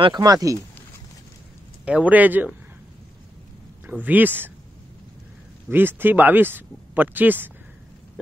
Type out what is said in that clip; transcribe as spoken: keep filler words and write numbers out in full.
આંખમાંથી એવરેજ વીસ વીસથી બાવીસ પચીસ.